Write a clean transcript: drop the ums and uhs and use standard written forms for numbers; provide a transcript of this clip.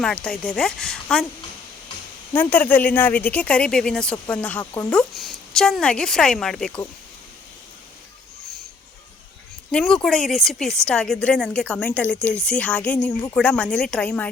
ಮಾಡ್ತಾ ಇದ್ದೇವೆ. ನಂತರದಲ್ಲಿ ನಾವು ಇದಕ್ಕೆ ಕರಿಬೇವಿನ ಸೊಪ್ಪನ್ನು ಹಾಕ್ಕೊಂಡು ಚೆನ್ನಾಗಿ ಫ್ರೈ ಮಾಡಬೇಕು. ನಿಮಗೂ ಕೂಡ ಈ ರೆಸಿಪಿ ಇಷ್ಟ ಆಗಿದ್ದರೆ ನನಗೆ ಕಮೆಂಟಲ್ಲಿ ತಿಳಿಸಿ. ಹಾಗೆ ನೀವು ಕೂಡ ಮನೇಲಿ ಟ್ರೈ ಮಾಡಿ.